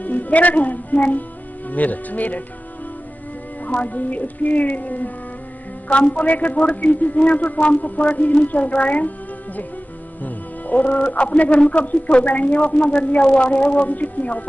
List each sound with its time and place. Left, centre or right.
0.0 s a woman's voice: left
3.6 s speech: left
10.2 s speech: left